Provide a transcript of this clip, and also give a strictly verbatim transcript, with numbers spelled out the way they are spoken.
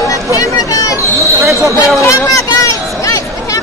Camera guys! The camera guys! Guys, the camera.